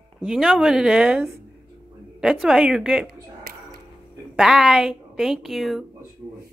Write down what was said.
You know what it is. That's why you're good. Bye. Thank you.